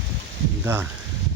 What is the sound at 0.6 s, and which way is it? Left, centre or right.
Speech, centre.